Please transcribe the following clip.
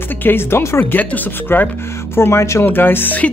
The case, don't forget to subscribe for my channel, guys. Hit